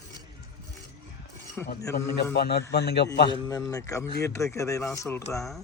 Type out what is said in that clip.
Note பண்ணுங்கப்பா, note பண்ணுங்கப்பா. என்னென்ன கம்ப்யூட்டர் கதையெல்லாம் சொல்கிறேன்.